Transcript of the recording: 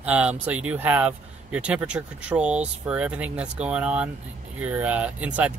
So you do have your temperature controls for everything that's going on. You're inside the